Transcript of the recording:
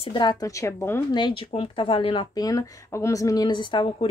Esse hidratante é bom, né? De como que tá valendo a pena. Algumas meninas estavam curiosas.